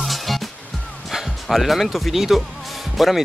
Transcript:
Allenamento finito, ora mi